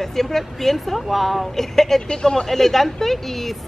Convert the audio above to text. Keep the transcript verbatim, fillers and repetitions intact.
Siempre pienso Wow. en ti como elegante y.